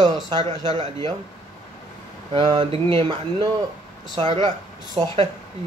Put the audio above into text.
Syarat-syarat dio, denge makno syarat sahih.